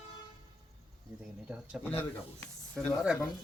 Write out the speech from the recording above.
যে দেখেন, এটা হচ্ছে আপনার ইনারের কাপড়। সালোয়ার এবং।